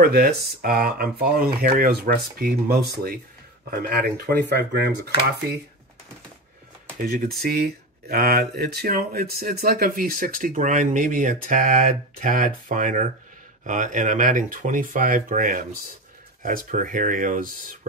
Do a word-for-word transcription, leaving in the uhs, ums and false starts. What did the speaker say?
For this, uh, I'm following Hario's recipe mostly. I'm adding twenty-five grams of coffee. As you can see, uh, it's, you know, it's, it's like a V sixty grind, maybe a tad, tad finer. Uh, and I'm adding twenty-five grams as per Hario's